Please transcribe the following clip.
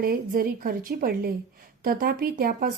जरी खर्ची पडले तथापि त्यापासून.